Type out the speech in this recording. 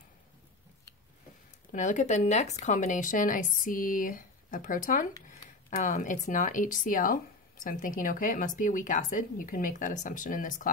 When I look at the next combination, I see a proton. It's not HCl, so I'm thinking, okay, it must be a weak acid. You can make that assumption in this class.